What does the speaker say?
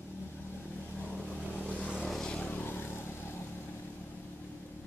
(no speech)